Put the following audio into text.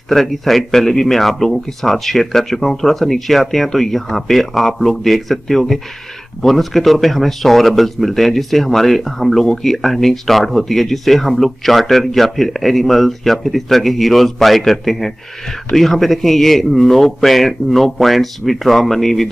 तरह की साइट पहले भी मैं आप लोगों के साथ शेयर कर चुका हूँ। थोड़ा सा नीचे आते हैं तो यहाँ पे आप लोग देख सकते होंगे बोनस के तौर पे हमें 100 रबल्स मिलते हैं, जिससे हम लोगों की अर्निंग स्टार्ट होती है, जिससे हम लोग चार्टर या फिर एनिमल्स या फिर इस तरह के हीरोज बाय करते हैं। तो यहाँ पे देखें ये no points withdraw money।